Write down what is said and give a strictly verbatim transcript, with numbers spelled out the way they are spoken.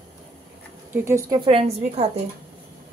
क्योंकि उसके फ्रेंड्स भी खाते हैं।